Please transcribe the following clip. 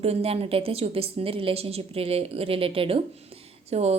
ఉంటుంది అన్నట్టయితే చూపిస్తుంది relationship related. So.